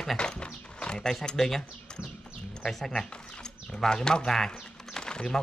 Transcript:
Này, tay sách đây nhá. Tay sách này và cái móc gài. Cái móc.